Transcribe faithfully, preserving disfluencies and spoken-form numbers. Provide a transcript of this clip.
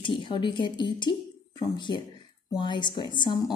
T. How do you get E T? From here, y squared, sum.